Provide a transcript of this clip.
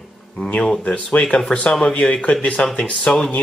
new this week. And for some of you, it could be something so new.